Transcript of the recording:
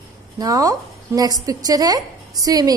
Now next picture है swimming.